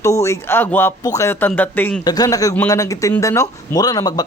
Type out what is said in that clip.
Tuig, ah, gwapo kayo tandating. Daghan na kayo mga nagitinda, no. Mura na.